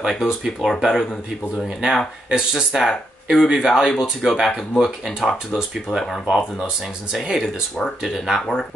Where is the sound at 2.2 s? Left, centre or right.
Centre.